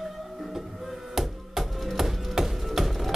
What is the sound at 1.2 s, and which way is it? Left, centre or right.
Music, centre.